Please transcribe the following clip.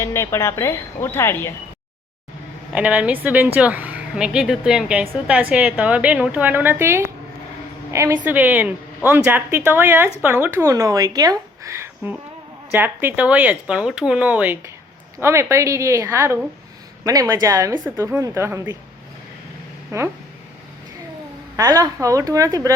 બેનને પણ આપણે ઉઠાડીએ. અને મારી મીસુબેન જો, મેં કીધું તું એમ કે અહીં સૂતા છે, તો હવે બેન ઉઠવાનું નથી. એ મીસુબેન, ઓમ જાગતી તો હોય જ પણ ઉઠવું ન હોય. કેમ? જાગતી તો હોય જ પણ ઉઠવું ન હોય. અમે પડી રહીએ સારું, મને મજા આવે. મીસુ, તું હું તો સમજી. હમ હાલો, હવે ઉઠવું નથી.